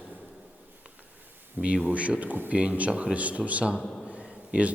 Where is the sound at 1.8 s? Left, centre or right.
Right.